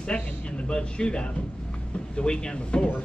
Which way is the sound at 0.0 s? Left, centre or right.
Left.